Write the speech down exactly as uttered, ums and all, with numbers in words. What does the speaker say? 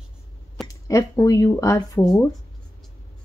F O U R four.